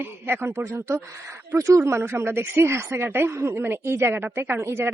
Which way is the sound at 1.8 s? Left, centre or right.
Right.